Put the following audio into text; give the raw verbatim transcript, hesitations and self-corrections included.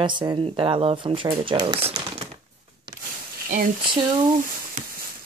Dressing that I love from Trader Joe's. And two.